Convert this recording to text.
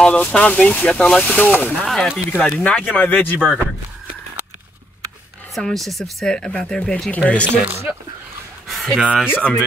All those times, then you forgot to unlock the door. Not happy because I did not get my veggie burger. Someone's just upset about their veggie burger. Give me this camera. Guys, I'm